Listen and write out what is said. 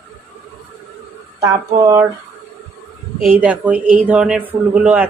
তারপর এই দেখো এই ধরনের ফুলগুলো।